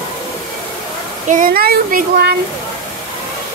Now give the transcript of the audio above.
Here's another big one.